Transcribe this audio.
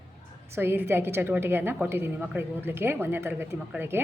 So ಈ ರೀತಿಯಾಗಿ ಚಟುವಟಿಕೆಯನ್ನು ಕೊಟ್ಟಿದ್ದೀನಿ ಮಕ್ಕಳಿಗೆ ಓದಲಿಕ್ಕೆ, ಒಂದನೇ ತರಗತಿ ಮಕ್ಕಳಿಗೆ.